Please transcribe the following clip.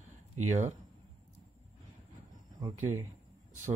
Here. Okay, so.